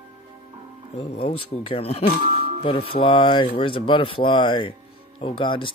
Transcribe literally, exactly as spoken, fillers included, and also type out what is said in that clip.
Oh, old school camera. Butterfly. Where's the butterfly? Oh, God, this.